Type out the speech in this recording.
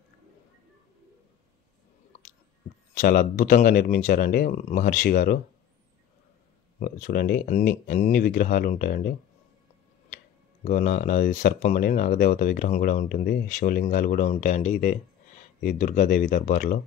చాలా అద్భుతంగా నిర్మించారండి మహర్షి గారు. చూడండి, అన్ని విగ్రహాలు ఉంటాయండి. సర్పం అని నాగదేవత విగ్రహం కూడా ఉంటుంది, శివలింగాలు కూడా ఉంటాయండి ఇదే ఈ దుర్గాదేవి దర్బార్లో.